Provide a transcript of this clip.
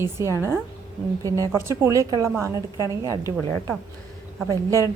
ഈസിയാണ്. പിന്നെ കുറച്ച് പുളിയൊക്കെ ഉള്ള മാങ്ങ എടുക്കുകയാണെങ്കിൽ അടിപൊളിയാണ് കേട്ടോ. അപ്പോൾ എല്ലാവരും.